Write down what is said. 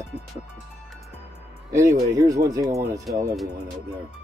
Anyway, here's one thing I want to tell everyone out there.